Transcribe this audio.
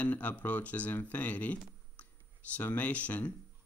N approaches infinity, summation.